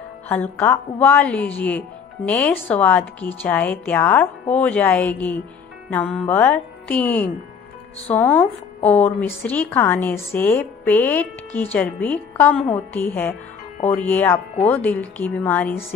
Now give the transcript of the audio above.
हल्का उबाल लीजिए, नए स्वाद की चाय तैयार हो जाएगी। नंबर 3, सौंफ और मिश्री खाने से पेट की चर्बी कम होती है और ये आपको दिल की बीमारी से।